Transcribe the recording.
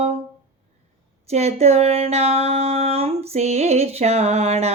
చతుర్ణాం శీర్షాణాం.